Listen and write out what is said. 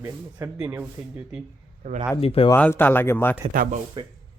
બેન શરદી ને એવું થઈ ગયું હતી. તમારે હાર્દિકભાઈ વાલતા લાગે માથે ધાબા ઉપર.